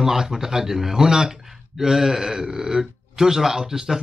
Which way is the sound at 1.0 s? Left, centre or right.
Right.